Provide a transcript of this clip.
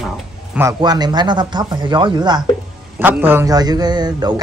Mà của anh em thấy nó thấp thấp mà sao gió dữ ta? Thấp hơn so với cái độ.